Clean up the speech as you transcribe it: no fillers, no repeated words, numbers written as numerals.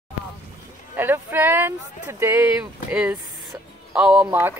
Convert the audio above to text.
Hello friends, today is our Mark.